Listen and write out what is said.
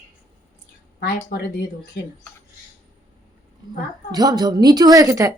পায়ে পরে দিয়ে দেবো, খেয়ে নাও। ঝপ ঝপ নিচু হয়ে খেতে।